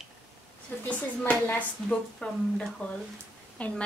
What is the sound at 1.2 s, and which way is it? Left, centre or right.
Speech, left.